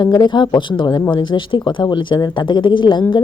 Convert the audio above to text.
লঙ্গারে খাওয়া পছন্দ করে। আমি অনেকজনের সাথেই কথা বলেছি, তাদেরকে দেখেছি লঙ্গারে।